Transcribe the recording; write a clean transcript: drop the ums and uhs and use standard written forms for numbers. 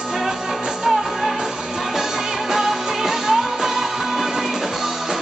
Tell them the story, tell the real of me and all my glory.